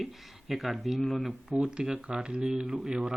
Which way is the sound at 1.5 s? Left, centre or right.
Centre.